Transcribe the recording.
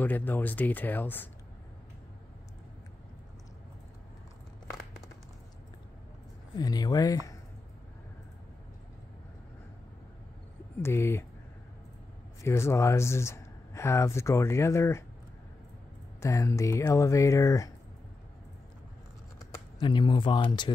Included those details. Anyway, the fuselages halves go together, then the elevator, then you move on to